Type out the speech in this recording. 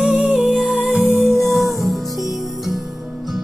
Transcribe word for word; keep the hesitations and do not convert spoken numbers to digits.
I love you.